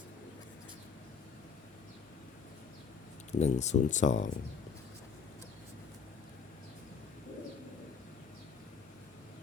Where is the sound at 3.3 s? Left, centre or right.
Left.